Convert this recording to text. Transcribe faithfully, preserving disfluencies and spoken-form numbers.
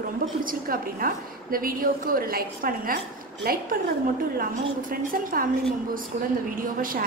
ரொம்ப பிடிச்சிருக்கு அப்படின்னா இந்த வீடியோவுக்கு ஒரு லைக் பண்ணுங்கள். லைக் பண்ணுறது மட்டும் இல்லாமல் உங்கள் friends and family members கூட இந்த வீடியோவை ஷேர்.